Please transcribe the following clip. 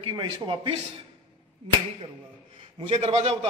कि मैं इसको वापस नहीं करूंगा। मुझे दरवाजा उतार।